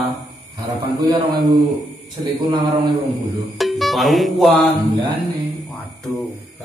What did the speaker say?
Harapanku ya 2021 nang 2020. Karuan. Mulane. Waduh.